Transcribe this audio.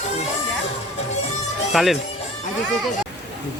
चालेल.